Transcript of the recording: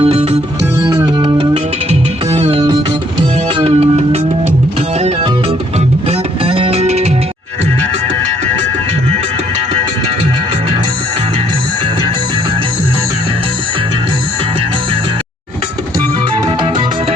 (no speech)